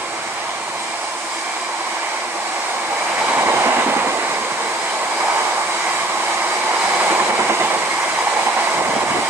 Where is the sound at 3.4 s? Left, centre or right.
Right.